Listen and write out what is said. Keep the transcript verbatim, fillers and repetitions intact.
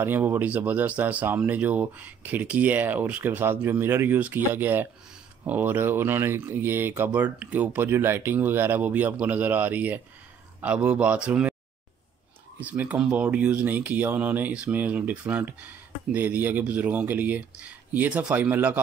रही हैं वो बड़ी ज़बरदस्त है। सामने जो खिड़की है और उसके साथ जो मिरर यूज़ किया गया है और उन्होंने ये कबर्ड के ऊपर जो लाइटिंग वगैरह वो भी आपको नज़र आ रही है। अब बाथरूम में इसमें कम्बाउंड यूज़ नहीं किया उन्होंने, इसमें डिफरेंट दे दिया कि बुज़ुर्गों के लिए। ये था फाइव मरला का।